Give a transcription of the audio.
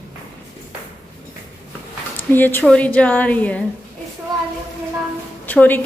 ये छोरी जा रही है। इस वाले में छोरी।